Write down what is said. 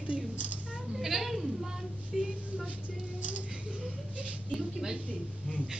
To you.